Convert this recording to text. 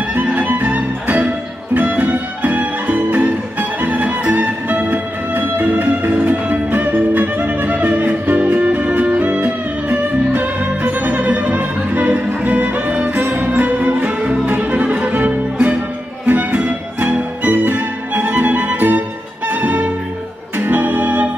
(no speech)